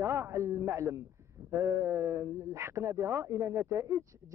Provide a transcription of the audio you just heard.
على المعلم، لحقنا بها إلى نتائج.